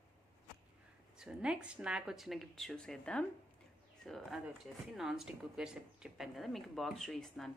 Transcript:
So next నాకు వచ్చిన gift చూసేద్దాం. సో అది వచ్చేసి non stick cookware చెప్పాను కదా, మీకు బాక్స్ చూపిస్తున్నాను.